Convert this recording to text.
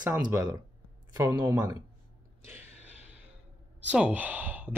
Sounds better for no money. So.